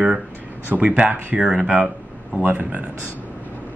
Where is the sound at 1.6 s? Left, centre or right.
Centre.